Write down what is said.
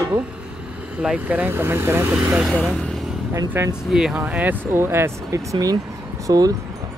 को लाइक करें, कमेंट करें, सब्सक्राइब करें। एंड फ्रेंड्स ये हाँ SOS it's mean soul.